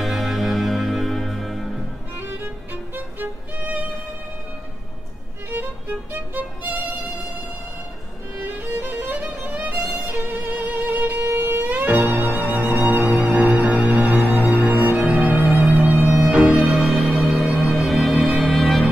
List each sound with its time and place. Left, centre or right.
0.0 s music: centre
2.1 s music: right
3.2 s music: right
5.5 s music: right
8.4 s music: right
11.2 s music: right
11.7 s music: right
16.2 s music: centre
16.6 s music: centre